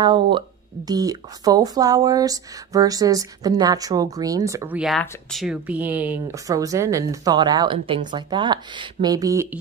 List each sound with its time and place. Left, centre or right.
0.0 s speech: centre